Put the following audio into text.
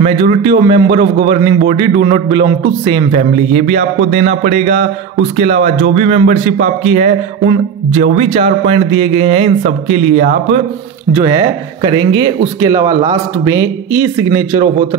Majority of member of governing body do not belong to same family, ये भी आपको देना पड़ेगा। उसके अलावा जो भी मेंबरशिप आपकी है उन जो भी 4 पॉइंट दिए गए हैं इन सबके लिए आप जो है करेंगे। उसके अलावा लास्ट में ई सिग्नेचर ऑफ।